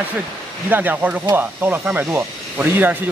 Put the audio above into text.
是一旦点火之后啊，到了300度，我这易燃石。